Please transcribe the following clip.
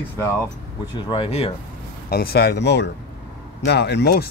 Valve, which is right here on the side of the motor. Now, in most